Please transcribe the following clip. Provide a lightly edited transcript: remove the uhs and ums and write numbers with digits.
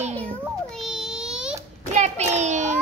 Clapping.